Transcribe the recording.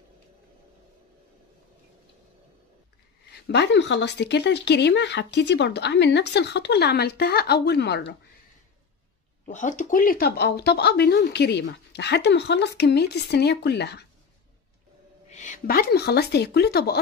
بعد ما خلصت كده الكريمة هبتدي برضو اعمل نفس الخطوة اللي عملتها أول مرة، واحط كل طبقة وطبقة بينهم كريمة لحد ما اخلص كمية الصينية كلها. بعد ما خلصت هي كل طبقات.